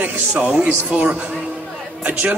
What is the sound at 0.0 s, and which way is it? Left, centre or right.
Speech, right.